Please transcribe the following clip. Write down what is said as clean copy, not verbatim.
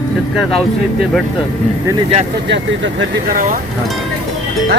शेतकऱ्याचं औषध ते भेटतं, त्यांनी जास्तीत जास्त इथं खरेदी करावा. काय?